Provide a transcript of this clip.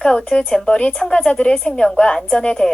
스카우트 잼버리 참가자들의 생명과 안전에 대해.